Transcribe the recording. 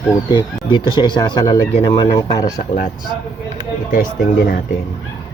Putik. Dito sa isa sa lalagyan naman ng para sa clutch. I-testing din natin.